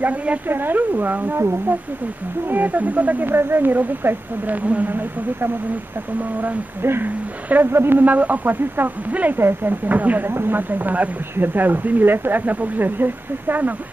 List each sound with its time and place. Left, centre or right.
0.0 s a woman's voice: right
0.5 s speech: right
2.5 s speech: right
4.5 s speech: right
6.8 s speech: right
7.4 s speech: right
7.7 s speech: right
8.0 s speech: right
9.4 s speech: right
10.3 s speech: right